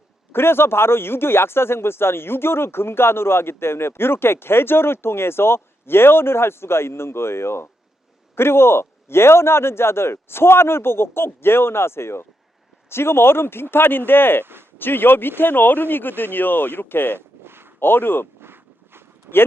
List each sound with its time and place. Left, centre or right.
0.3 s a man's voice: left
17.2 s a sound: right
17.7 s speech: left
18.3 s walk: right